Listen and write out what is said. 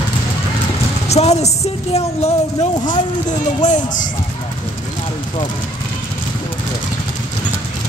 Try to sit down low, no higher than the waist. You're not in trouble.